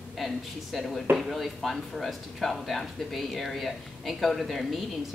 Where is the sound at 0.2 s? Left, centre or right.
Centre.